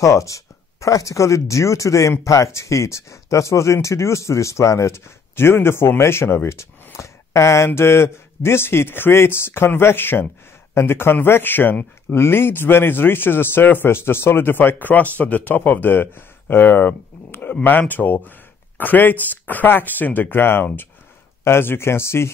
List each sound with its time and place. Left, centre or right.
0.0 s a man's voice: left
12.1 s a man's voice: left